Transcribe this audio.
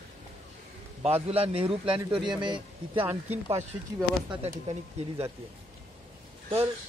बाजूला नेहरू प्लॅनेटोरियम आहे, तिथे आणखीन 500ची व्यवस्था त्या ठिकाणी केली जाते. तर.